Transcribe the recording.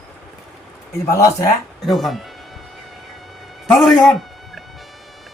এই যে ভালো আছে, হ্যাঁ? এটাও খান, তাড়াতাড়ি খান।